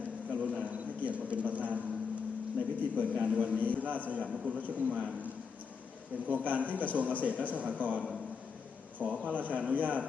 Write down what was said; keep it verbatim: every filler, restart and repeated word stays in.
กรุณาให้เกียรติมาเป็นประธาน ในพิธีเปิดงานในวันนี้ราชสยามกุฎราชกุมาร เป็นโครงการที่กระทรวงเกษตรและสหกรณ์ ขอพระราชานุญาต